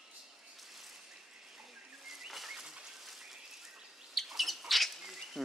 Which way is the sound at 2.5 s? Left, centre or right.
Right.